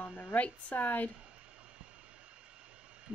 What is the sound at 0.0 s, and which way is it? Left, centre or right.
A woman's voice, left.